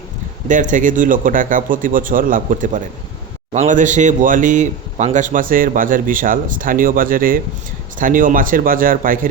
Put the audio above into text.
1.5 থেকে 2 লক্ষ টাকা প্রতি বছর লাভ করতে পারেন। বাংলাদেশে বোয়ালি পাঙ্গাস মাছের বাজার বিশাল। স্থানীয় বাজারে, স্থানীয় মাছের বাজার, পাইকারি।